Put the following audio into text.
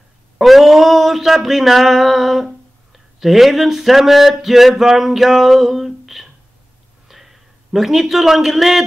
Oh Sabrina, ze heeft een stemmetje van goud. Nog niet zo lang geleden.